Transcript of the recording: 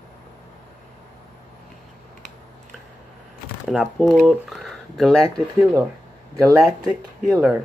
And I pulled Galactic Healer. Galactic Healer.